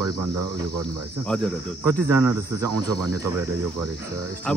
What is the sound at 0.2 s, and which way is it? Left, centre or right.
Speech, right.